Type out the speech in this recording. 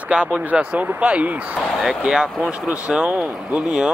Descarbonização do país, né, que é a construção do linhão.